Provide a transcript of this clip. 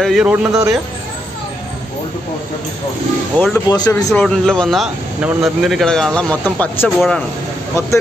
ഈ റോഡിന് എന്താ പറയുക? Old post office റോഡിൽ വന്നാൽ നമ്മുടെ നെടുന്തിരി കട കാണാം. മൊത്തം പച്ച ബോർഡാണ്. മൊത്തം.